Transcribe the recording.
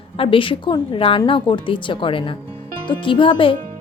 আর বেশিক্ষণ রান্নাও করতে ইচ্ছে করে না। তো কিভাবে